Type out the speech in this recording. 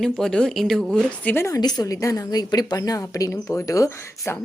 போது இந்த ஊர் சிவனாண்டி சொல்லி தான் நாங்கள் இப்படி பண்ண அப்படின்னு போது.